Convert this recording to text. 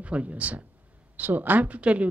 For yourself. So I have to tell you.